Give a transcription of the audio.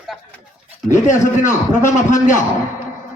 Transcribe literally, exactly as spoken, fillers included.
ದ್ವಿತೀಯ ಸುತ್ತಿನ ಪ್ರಥಮ ಪಂದ್ಯ.